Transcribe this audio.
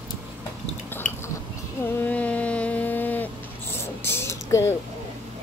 Go.